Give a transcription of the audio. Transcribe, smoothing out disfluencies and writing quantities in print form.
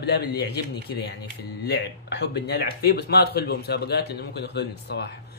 اللي يعجبني كذا يعني في اللعب، أحب اني العب فيه، بس ما ادخل بمسابقات لأنه ممكن ياخذني الصراحة.